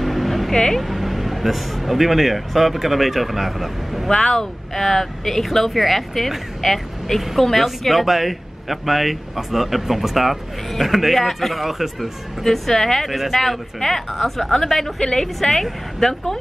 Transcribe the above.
Oké. Dus op die manier, zo heb ik er een beetje over nagedacht. Wauw, ik geloof hier echt in. Echt, ik kom elke keer. Dus Bel mij, app mij, als de app nog bestaat. 29 augustus. Dus, hè, dus nou, hè, als we allebei nog in leven zijn, dan komt